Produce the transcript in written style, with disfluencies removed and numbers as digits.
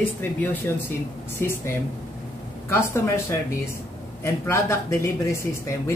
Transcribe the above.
Distribution system, customer service, and product delivery system will